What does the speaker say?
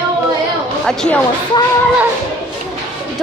Aqui é uma sala.